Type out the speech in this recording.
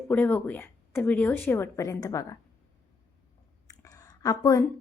पुढे बघूया, तर व्हिडिओ शेवटपर्यंत बघा. आपण.